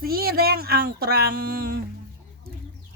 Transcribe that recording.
สีแดงอ่างตรัง